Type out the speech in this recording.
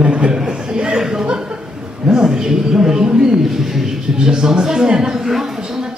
Donc, non, mais je vous le dis, c'est une information. Ça, c'est un argument.